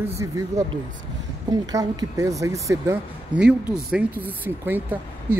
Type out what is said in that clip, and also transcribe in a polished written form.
14,2. Para um carro que pesa aí sedã 1.258.